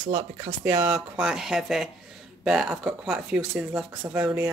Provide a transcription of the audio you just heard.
A lot because they are quite heavy, but I've got quite a few sins left because I've only